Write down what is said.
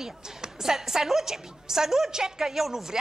Să nu începi, să nu începi, că eu nu vreau.